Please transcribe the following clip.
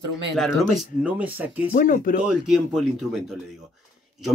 Claro, no me saques todo el tiempo el instrumento, le digo. Yo